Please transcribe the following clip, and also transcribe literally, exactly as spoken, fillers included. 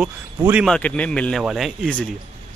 पूरी मार्केट में मिलने वाले हैं ईजिली।